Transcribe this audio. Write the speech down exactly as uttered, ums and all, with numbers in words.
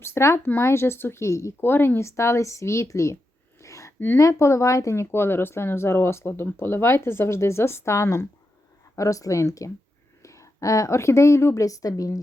Субстрат майже сухий і корені стали світлі. Не поливайте ніколи рослину за розкладом, поливайте завжди за станом рослинки. Орхідеї люблять стабільність.